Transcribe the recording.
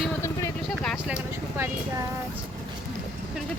মতন করে এগুলো সব গাছ লাগানো, সুপারি গাছ, ছোটো ছোটো।